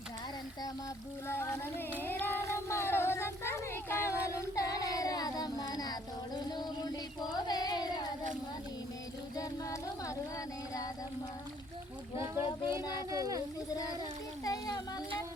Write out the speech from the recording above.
దారంత మబ్బుల వనమే రాధమ్మ, రోజంతా నీ కావాలుంటానే రాధమ్మ, నా తోడు నువ్వు ఉండిపోవే రాధమ్మ, నీ మేలు జన్మలు మరువనే రాధమ్మ. ముద్ద నాకు కుదరదు కిట్టయ్య మల్ల.